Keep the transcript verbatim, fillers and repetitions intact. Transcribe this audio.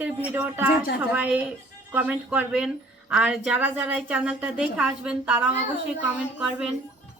ভিডিওটা সবাই কমেন্ট করবেন, আর যারা যারা এই চ্যানেলটা দেখে আসবেন তারাও অবশ্যই কমেন্ট করবেন।